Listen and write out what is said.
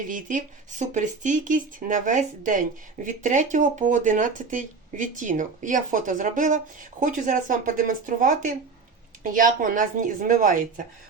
Суперстійкість на весь день від 3 по 11 відтінок. Я фото зробила. Хочу зараз вам продемонструвати, як вона змивається.